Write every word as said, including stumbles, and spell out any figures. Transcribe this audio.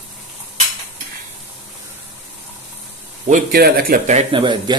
وبكده الأكلة بتاعتنا بقت جاهزة.